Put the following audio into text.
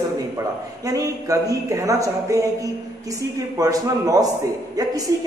असर नहीं पड़ा। यानी कवि कहना चाहते हैं कि किसी के पर्सनल लॉस से या किसी के